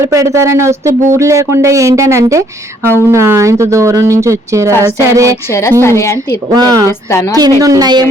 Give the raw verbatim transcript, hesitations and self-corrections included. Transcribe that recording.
పెడతారని వస్తే బూరెలు లేకుండా ఏంటని అంటే, అవునా ఇంత దూరం నుంచి వచ్చారా, ఫస్ట్ టైం సరే వచ్చారా, సరే అని ఆ, తెప్పిస్తాను అని కింద ఉన్నాయి.